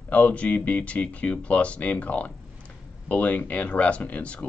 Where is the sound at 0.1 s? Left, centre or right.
Left.